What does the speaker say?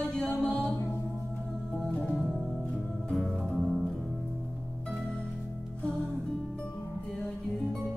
Llamar. Anteayer.